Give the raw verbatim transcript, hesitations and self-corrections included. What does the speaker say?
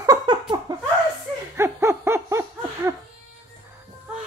아씨.